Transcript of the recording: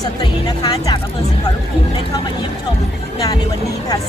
สตรีนะคะ จากอำเภอศรีขอรภูมิได้เข้ามาเยี่ยมชมงานในวันนี้ค่ะ